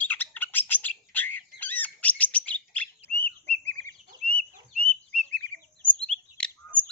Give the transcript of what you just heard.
(no speech)